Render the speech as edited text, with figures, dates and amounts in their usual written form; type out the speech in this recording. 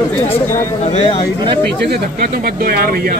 अरे पीछे से धक्का तो मत दो यार भैया।